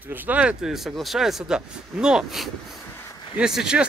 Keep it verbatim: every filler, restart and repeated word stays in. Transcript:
Утверждает и соглашается, да. Но, если честно,